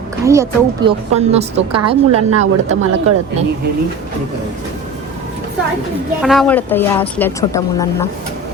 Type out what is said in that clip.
काही याचा उपयोग पण नसतो. काय मुलांना आवडतं मला कळत नाही, पण आवडतं या असल्या छोट्या मुलांना.